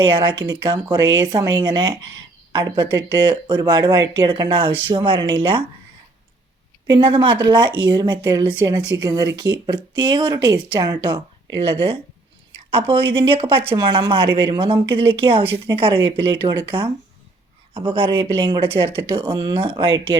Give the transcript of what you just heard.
തയ്യാറാക്കി നിൽക്കാം. കുറേ സമയം ഇങ്ങനെ അടുപ്പത്തിട്ട് ഒരുപാട് വഴറ്റിയെടുക്കേണ്ട ആവശ്യവും വരണില്ല. പിന്നെ അത് മാത്രമല്ല, ഈ ഒരു മെത്തേഡിൽ ചെയ്യണ ചിക്കൻ കറിക്ക് പ്രത്യേക ഒരു ടേസ്റ്റാണ് കേട്ടോ ഉള്ളത്. അപ്പോൾ ഇതിന്റെയൊക്കെ പച്ചമണം മാറി വരുമ്പോൾ നമുക്കിതിലേക്ക് ആവശ്യത്തിന് കറിവേപ്പില ഇട്ട് കൊടുക്കാം. അപ്പോൾ കറിവേപ്പിലയും കൂടെ ചേർത്തിട്ട് ഒന്ന് വഴറ്റി.